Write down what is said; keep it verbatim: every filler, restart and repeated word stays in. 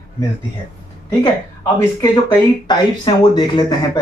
मिलती है। ठीक है, अब इसके जो कई टाइप्स हैं वो देख लेते हैं।